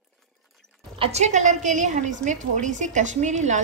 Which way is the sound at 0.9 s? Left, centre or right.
Centre.